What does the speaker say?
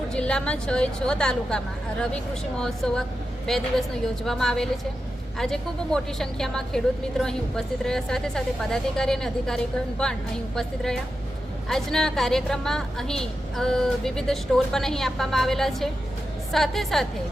જિલ્લામાં છ એ છ તાલુકામાં રવિ કૃષિ મહોત્સવ 2 દિવસનો યોજવામાં આવેલ છે. આજે ખૂબ મોટી સંખ્યામાં ખેડૂત મિત્રો અહીં ઉપસ્થિત રહ્યા, સાથે સાથે પદાધિકારી અને અધિકારીગણ પણ અહીં ઉપસ્થિત રહ્યા. આજના કાર્યક્રમમાં અહીં વિવિધ સ્ટોલ પણ અહીં આપવામાં આવેલા છે. સાથે સાથે.